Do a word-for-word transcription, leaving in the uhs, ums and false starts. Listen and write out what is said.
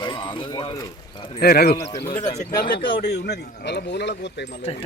ఏ Raghu. Check dam లెక్క ఒకటి ఉన్నది. మళ్ళీ మూలలకు పోతాయి మళ్ళీ.